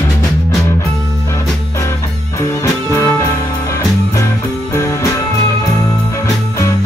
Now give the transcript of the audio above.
(no speech)